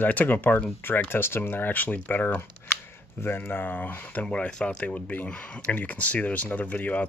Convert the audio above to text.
I took them apart and drag tested them, and they're actually better than what I thought they would be. And you can see there's another video out.